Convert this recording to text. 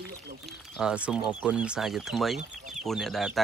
សូមអរគុណសាជាថ្មីចំពោះអ្នកដែលតែ